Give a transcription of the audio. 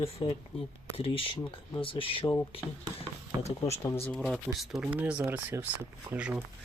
Дефектні, тріщинка на защолки, а також там з обратної сторони, зараз я все покажу.